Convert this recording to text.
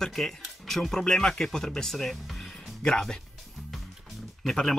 Perché c'è un problema che potrebbe essere grave. Ne parliamo.